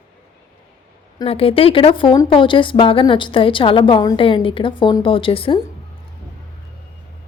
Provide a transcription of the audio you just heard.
నాకైతే ఇక్కడ phone pouches బాగా నచ్చుతాయి, చాలా బాగుంటాయండి ఇక్కడ ఫోన్ పౌచెస్.